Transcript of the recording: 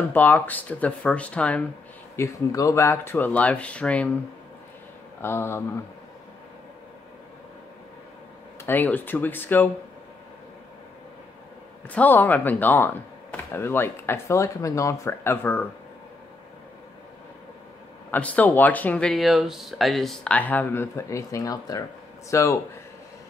Unboxed the first time, you can go back to a live stream. I think it was 2 weeks ago. That's how long I've been gone. I feel like I've been gone forever. I'm still watching videos. I haven't been putting anything out there. So,